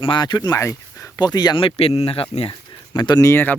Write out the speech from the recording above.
มาชุดใหม่ พวกที่ยังไม่เป็นนะครับเนี่ยเหมือนต้นนี้นะครับ